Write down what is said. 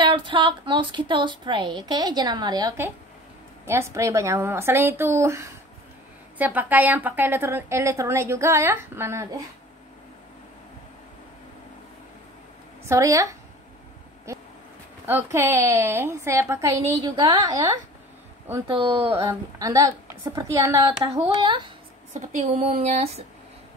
Talk Mosquito Spray. Okey, jenama dia, okey. Ya, spray banyak nyamuk. Selain itu, saya pakai yang pakai elektronik juga ya. Mana dia? Sorry ya. Okey, saya pakai ini juga ya. Untuk anda, seperti anda tahu ya, seperti umumnya.